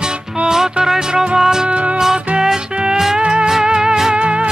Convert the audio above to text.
Potrei trovarlo deserto.